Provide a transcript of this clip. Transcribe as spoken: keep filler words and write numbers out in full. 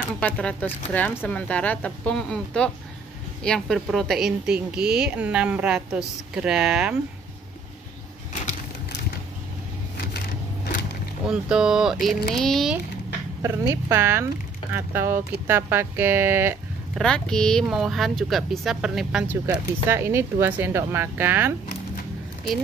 empat ratus gram, sementara tepung untuk yang berprotein tinggi enam ratus gram. Untuk ini pernipan atau kita pakai ragi, mohan juga bisa, pernipan juga bisa. Ini dua sendok makan. Ini